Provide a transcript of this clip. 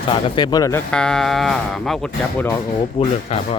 สาดกันเต็มหมดเลยนะค่ะมาคนจับบ่ดอกโอ้ปูนเลยค่ะเพราะ